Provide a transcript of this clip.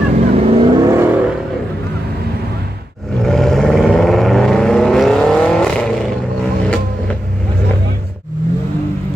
(no speech)